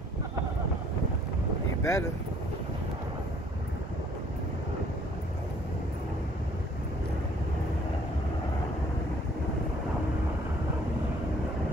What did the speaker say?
You better.